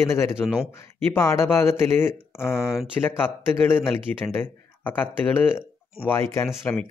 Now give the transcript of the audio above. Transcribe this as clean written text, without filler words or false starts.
എന്ന് കരുതുന്നു. ഈ പാഠഭാഗത്തിൽ ചില കത്തുകൾ നൽകിയിട്ടുണ്ട്. ആ കത്തുകൾ വായിക്കാൻ ശ്രമിക്കുക.